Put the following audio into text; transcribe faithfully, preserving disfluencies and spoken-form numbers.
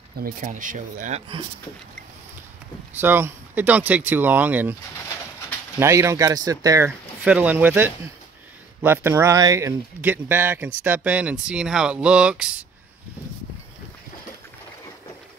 Let me kind of show that. So it don't take too long, and now you don't gotta sit there fiddling with it left and right and getting back and stepping and seeing how it looks.